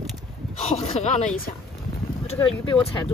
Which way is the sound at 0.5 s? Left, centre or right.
Left.